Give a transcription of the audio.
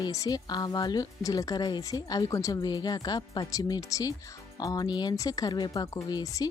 వేసి ఆవాలు జీలకర్ర వేసి అవి కొంచెం వేగాక పచ్చిమిర్చి, ఆనియన్స్, కరివేపాకు వేసి.